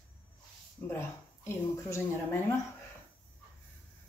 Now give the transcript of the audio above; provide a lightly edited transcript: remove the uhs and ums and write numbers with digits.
Bravo. Idemo kruženje ramenima.